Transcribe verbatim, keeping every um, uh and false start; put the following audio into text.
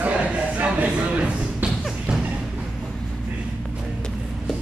That was really.